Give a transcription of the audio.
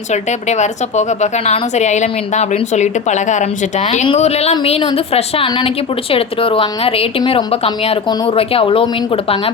சொல்லிட்டு அப்படியே வருஷம் போக போக நானும் சரி அயில மீன் தான் அப்படின்னு சொல்லிட்டு பழக ஆரம்பிச்சிட்டேன். எங்கள் ஊர்லலாம் மீன் வந்து ஃப்ரெஷ்ஷாக அன்னன்னைக்கு பிடிச்சி எடுத்துகிட்டு வருவாங்க. ரேட்டுமே ரொம்ப கம்மியாக இருக்கும். 100 ரூபாய்க்கு அவ்வளோ மீன் கொடுப்பாங்க.